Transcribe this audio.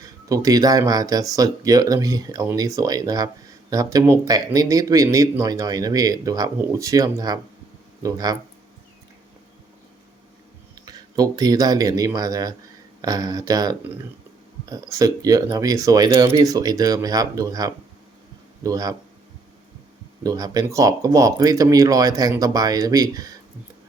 ทุกทีได้มาจะสึกเยอะนะพี่องค์นี้สวยนะครับนะครับจมูกแตะนิดๆพี่นิดหน่อยๆนะพี่ดูครับหูเชื่อมนะครับ ดูครับ ทุกทีได้เหรียญนี้มาจะ สึกเยอะนะพี่สวยเดิมพี่สวยเดิมเลยครับ ดูครับ ดูครับ ดูครับ เป็นขอบกระบอกพี่จะมีรอยแทงตะไบนะพี่